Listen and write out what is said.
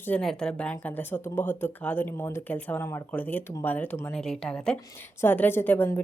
ಜನ ಇರ್ತಾರೆ ಬ್ಯಾಂಕ್ ಅಂದರೆ. ಸೊ ತುಂಬ ಹೊತ್ತು ಕಾದು ನಿಮ್ಮ ಒಂದು ಕೆಲಸವನ್ನು ಮಾಡ್ಕೊಳ್ಳೋದಕ್ಕೆ ತುಂಬ ಅಂದರೆ ತುಂಬಾ ಲೇಟ್ ಆಗುತ್ತೆ. ಸೊ ಅದರ ಜೊತೆ ಬಂದುಬಿಟ್ಟು.